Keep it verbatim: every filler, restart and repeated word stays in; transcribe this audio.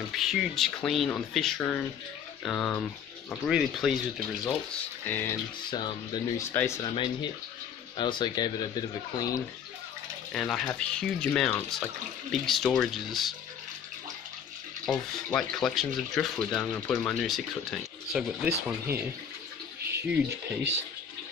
Huge clean on the fish room. Um, I'm really pleased with the results and um, the new space that I made in here. I also gave it a bit of a clean, and I have huge amounts, like big storages of like collections of driftwood that I'm going to put in my new six foot tank. So I've got this one here, huge piece.